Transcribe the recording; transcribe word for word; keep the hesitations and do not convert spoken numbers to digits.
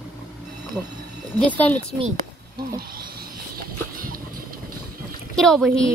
Come on. This time it's me. Get over here.